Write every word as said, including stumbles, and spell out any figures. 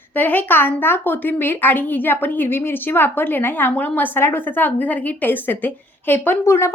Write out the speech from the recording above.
तर हे कांदा, कोथिंबीर आणि ही जी आपण हिरवी मिरची वापरली ना, ह्यामुळे मसाला डोस्याचा अगदी सारखी टेस्ट येते. हे पण पूर्ण.